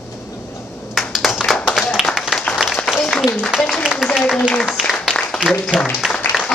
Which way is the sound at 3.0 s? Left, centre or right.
Centre.